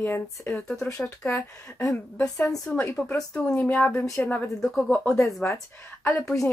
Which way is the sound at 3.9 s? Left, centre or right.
Centre.